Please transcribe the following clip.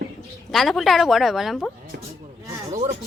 গাঁদা ফুলটা আরো বড় হয় বলামপুর। বড় বড়।